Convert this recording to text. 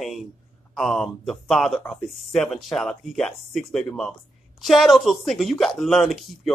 Became the father of his seventh child. I think he got 6 baby mamas. Chad Ochocinco, you got to learn to keep your